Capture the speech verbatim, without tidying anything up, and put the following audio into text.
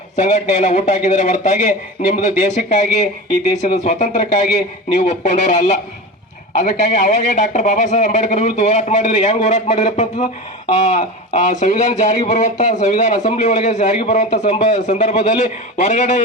ಸಂಘಟನೆಯನ್ನ ಹುಟ್ಟಾಕಿದರೆ ಹೊರತಾಗಿ ನಿಮ್ಮದು ದೇಶಕ್ಕಾಗಿ, ಈ ದೇಶದ ಸ್ವಾತಂತ್ರ್ಯಕ್ಕಾಗಿ ನೀವು ಒಪ್ಕೊಂಡವ್ರಲ್ಲ. ಅದಕ್ಕಾಗಿ ಅವಾಗೇ ಡಾಕ್ಟರ್ ಬಾಬಾ ಸಾಹೇಬ್ ಅಂಬೇಡ್ಕರ್ ವಿರುದ್ಧ ಹೋರಾಟ ಮಾಡಿದ್ರೆ, ಹೆಂಗ್ ಹೋರಾಟ ಮಾಡಿದ್ರಪ್ಪ ಅಂತಂದ್ರೆ, ಆ ಆ ಸಂವಿಧಾನ ಜಾರಿಗೆ ಬರುವಂತ, ಸಂವಿಧಾನ ಅಸೆಂಬ್ಲಿ ಒಳಗೆ ಜಾರಿಗೆ ಬರುವಂತ ಸಂಬ ಸಂದರ್ಭದಲ್ಲಿ ಹೊರಗಡೆ.